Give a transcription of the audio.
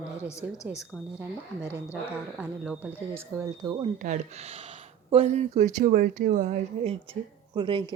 Receive చేసుకొని రండి అమరేంద్ర గారు అని లోపలికి తీసుకువెళ్తూ ఉంటాడు. వాళ్ళని కూర్చోబెట్టి వాటర్ ఇచ్చి కూల్ డ్రింక్.